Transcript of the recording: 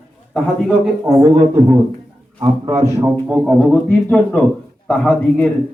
তাহাদিগকে অবগত হন। আপনার সম্যক অবগতির জন্য তাহাদিগের।